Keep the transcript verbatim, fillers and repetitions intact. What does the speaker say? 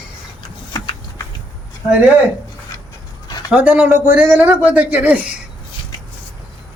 আরে শয়তান আমরা কইরে গেলে রে, কই দেখে রে।